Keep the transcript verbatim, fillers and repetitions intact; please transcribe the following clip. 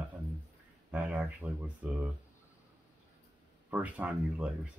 And that actually was the first time you let yourself.